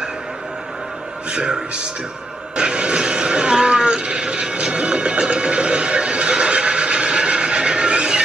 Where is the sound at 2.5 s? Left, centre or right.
Right.